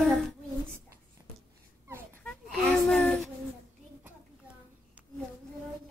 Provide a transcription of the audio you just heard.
Bring stuff. Like, I asked them to bring the big puppy dog and the little.